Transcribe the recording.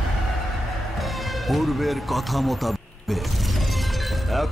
পূর্বের কথা মোতাবেক।